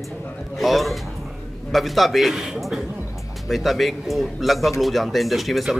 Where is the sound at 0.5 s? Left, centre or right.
Centre.